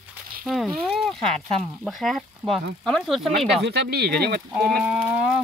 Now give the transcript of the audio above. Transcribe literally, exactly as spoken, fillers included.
อืม อืมขาดซ้ำ บ่ขาด บ่เอามันสุดซ้ำนี่บ่ มันก็สุดซ้ำนี่ก็ยังว่า อ๋อ มัน